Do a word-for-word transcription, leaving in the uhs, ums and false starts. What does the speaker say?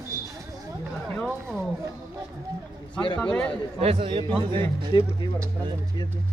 Violación o falta del Eso yo pienso que sí, porque iba arrastrando los pies.